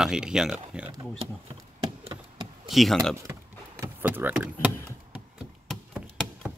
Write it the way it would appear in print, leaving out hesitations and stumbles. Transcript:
He hung up. Yeah. Voicemail. He hung up, for the record.